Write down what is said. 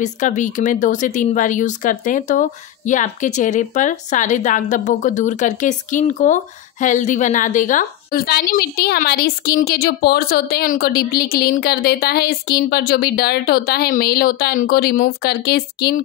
इसका वीक में 2 से 3 बार यूज़ करते हैं तो ये आपके चेहरे पर सारे दाग धब्बों को दूर करके स्किन को हेल्दी बना देगा। मुल्तानी मिट्टी हमारी स्किन के जो पोर्स होते हैं उनको डीपली क्लीन कर देता है। स्किन पर जो भी डर्ट होता है, मेल होता है, उनको रिमूव करके स्किन।